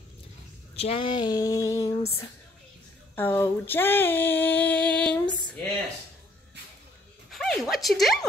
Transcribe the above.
James. Oh, James. Yes. Hey, what you doing?